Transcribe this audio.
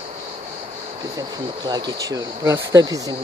Bizim fındıklığa geçiyorum. Burası da bizim.